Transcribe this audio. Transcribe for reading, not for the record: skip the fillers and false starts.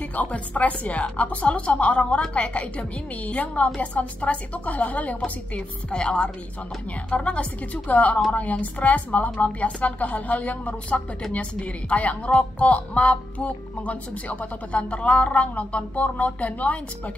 Ke obat stres ya. Aku salut sama orang-orang kayak Kak Idam ini yang melampiaskan stres itu ke hal-hal yang positif, kayak lari contohnya. Karena nggak sedikit juga orang-orang yang stres malah melampiaskan ke hal-hal yang merusak badannya sendiri, kayak ngerokok, mabuk, mengkonsumsi obat-obatan terlarang, nonton porno, dan lain sebagainya.